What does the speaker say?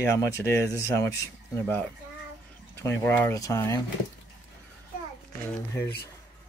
How much it is. This is how much in about 24 hours of time. And here's.